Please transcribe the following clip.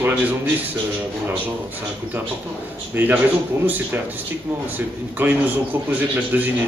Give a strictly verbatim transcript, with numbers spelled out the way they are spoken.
Pour la maison de disques, euh, bon, l'argent, ça a un coût important. Mais il a raison, pour nous, c'était artistiquement. Quand ils nous ont proposé de mettre deux inédits,